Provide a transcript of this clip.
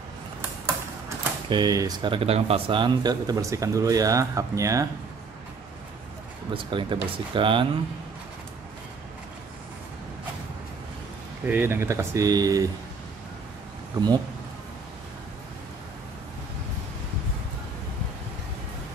Oke, sekarang kita akan pasang, kita bersihkan dulu ya hubnya. Coba sekalian kita bersihkan. Oke, dan kita kasih gemuk.